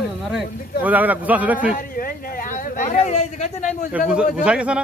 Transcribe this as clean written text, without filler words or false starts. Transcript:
ওই দেখ গুছা আছে দেখছি, গুছাই গেছে না।